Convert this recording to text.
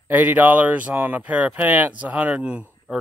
$80 on a pair of pants, 100 or